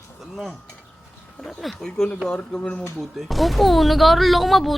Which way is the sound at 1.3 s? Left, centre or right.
Centre.